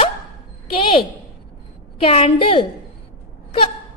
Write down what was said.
Cake. Candle. K.